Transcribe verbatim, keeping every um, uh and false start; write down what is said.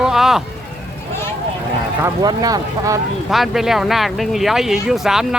อ่ะ อ่าขบวนนาคผ่านผ่านไปแล้วนาคหนึ่งเหลืออีกอยู่สาม